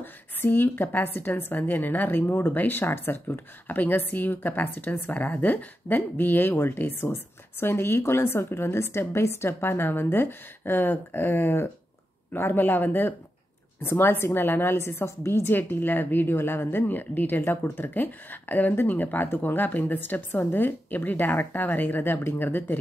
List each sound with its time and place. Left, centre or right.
0.0 s a woman's voice: left
15.5 s a woman's voice: left